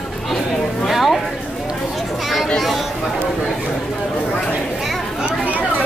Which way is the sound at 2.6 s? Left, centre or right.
Centre.